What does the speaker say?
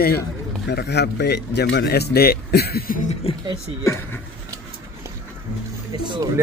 Merek HP zaman SD. Iya.